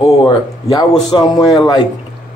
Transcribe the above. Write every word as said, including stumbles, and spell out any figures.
Or y'all was somewhere like.